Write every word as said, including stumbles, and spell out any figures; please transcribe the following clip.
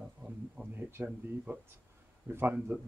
on, on the H M D, but we found that